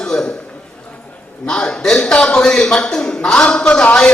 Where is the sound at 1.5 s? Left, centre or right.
Centre.